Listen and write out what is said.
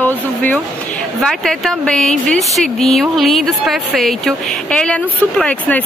Viu? Vai ter também vestidinhos lindos, perfeito. Ele é no suplex, né?